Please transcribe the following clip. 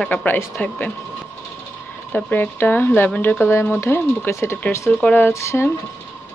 টাকা প্রাইস থাকবে। তারপরে একটা ল্যাভেন্ডার কালারের মধ্যে বুকের সেটে টার্সেল করা আছে।